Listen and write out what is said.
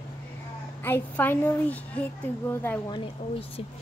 I finally hit the goal that I wanted always to.